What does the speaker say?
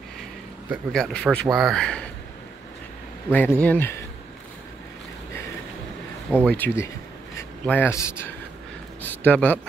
But we got the first wire ran in all the way to the last stub up.